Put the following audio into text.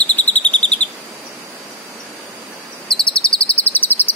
(no speech)